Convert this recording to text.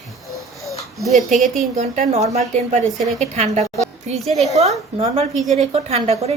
2 থেকে 3 ঘন্টা নর্মাল টেম্পারেচারে রেখে ঠান্ডা করে ফ্রিজে রেখো, নর্মাল ফ্রিজে রেখো, ঠান্ডা করে।